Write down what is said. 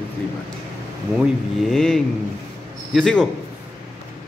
Clima. Muy bien. Yo sigo.